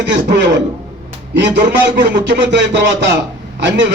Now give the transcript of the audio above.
తీసుకుపోయేవాళ్ళు. ఈ దుర్మార్గుడు ముఖ్యమంత్రి అయిన తర్వాత అన్ని.